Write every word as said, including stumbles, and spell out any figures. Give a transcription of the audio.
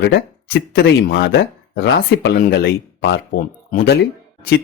வருட சித்திரை மாத ராசி பலன்களை பார்ப்போம். முதலில்.